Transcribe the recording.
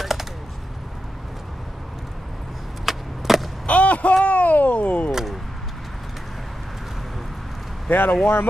Oh! He had to warm